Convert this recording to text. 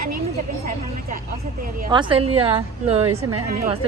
อันนี้มันจะเป็นสายพันธุ์มาจากออสเตรเลีย ออสเตรเลียเลยใช่ไหมอันนี้ออสเตร